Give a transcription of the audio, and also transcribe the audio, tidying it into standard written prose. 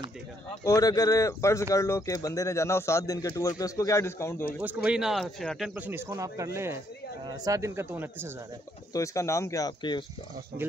और अगर फ़र्ज़ कर लो कि बंदे ने जाना हो 7 दिन के टूर पे, उसको क्या डिस्काउंट दोगे? उसको वही ना 10% डिस्काउंट आप कर ले, 7 दिन का तो 29,000 है। तो इसका नाम क्या आपके उसका?